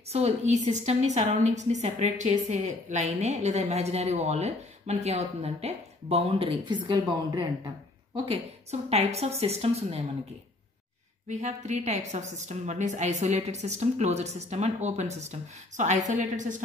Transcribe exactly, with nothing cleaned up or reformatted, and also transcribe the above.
So ఈ సిస్టమ్ని సరౌండింగ్స్ని separate చేసే లైనే లేదా ఇమాజినరీ వాల్ మనకి ఏమవుతుందంటే boundary, physical boundary అంటాం. Okay, so types of systems ఉన్నాయి మనకి. We have three types of system. One is isolated system, closed system and open system. So isolated system.